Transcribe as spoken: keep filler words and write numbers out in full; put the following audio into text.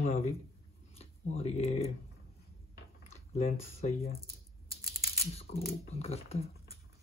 अभी, और ये लेंथ सही है। इसको ओपन करते हैं।